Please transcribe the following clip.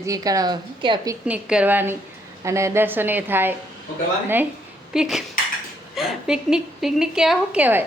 જે કે પિકનિક કરવાની અને દર્શન એ થાય. નહીં, પિકનિક કહેવાય, શું કહેવાય?